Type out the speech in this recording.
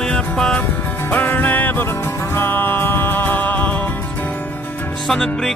Your path forever and proud. The sun that breaks.